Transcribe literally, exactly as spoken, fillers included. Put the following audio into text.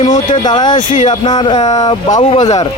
এই মুহূর্তে দাঁড়ায় আছি আপনার বাবুবাজার।